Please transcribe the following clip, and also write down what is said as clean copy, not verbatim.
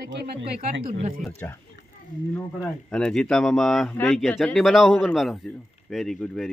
કિંમત કોઈ કરતું જ નથી. અચ્છા, અને જીતા મામા બે ગયા ચટણી બનાવો, હું કરવાનો? Very good, very.